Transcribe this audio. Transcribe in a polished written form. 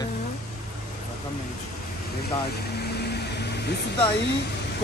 Exatamente. Verdade. Isso daí.